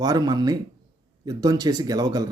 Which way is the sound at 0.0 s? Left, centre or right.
Centre.